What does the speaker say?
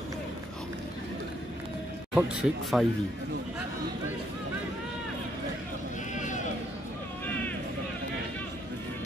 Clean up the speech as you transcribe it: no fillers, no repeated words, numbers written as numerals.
Hot Cake 5E.